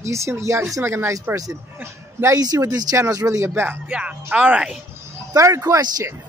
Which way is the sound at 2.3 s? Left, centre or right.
Right.